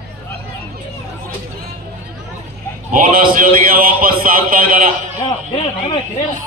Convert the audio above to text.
Bonus ಜೊತೆಗೆ ವಾಪಸ್ ಆಗ್ತಾ ಇದ್ದಾರೆ.